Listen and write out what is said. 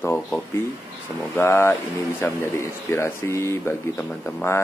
Kopi. Semoga ini bisa menjadi inspirasi bagi teman-teman.